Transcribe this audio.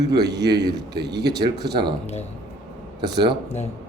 기울기가 2a일 때 이게 제일 크잖아. 네. 됐어요? 네.